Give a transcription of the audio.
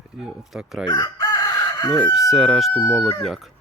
І ота крайня. Ну, все решту молодняк.